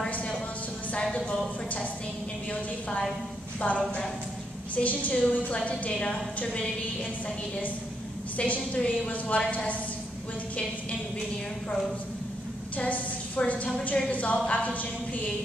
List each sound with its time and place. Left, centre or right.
3.6 s a woman's voice: left
8.4 s a woman's voice: left
12.7 s a woman's voice: left